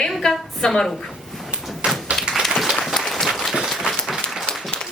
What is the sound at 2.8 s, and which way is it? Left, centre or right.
Applause, centre.